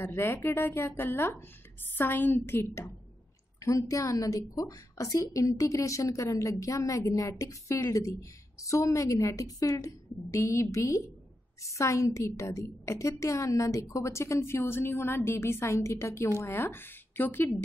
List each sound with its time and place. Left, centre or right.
0.0 s a woman's voice: left
3.6 s a woman's voice: left